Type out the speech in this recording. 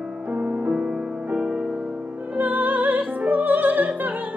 The schools are